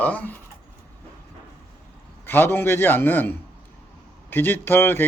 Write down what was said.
가동되지 않는 디지털.